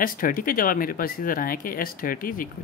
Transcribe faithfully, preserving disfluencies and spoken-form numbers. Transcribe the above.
S thirty का जवाब मेरे पास इस तरह है कि S thirty is equal.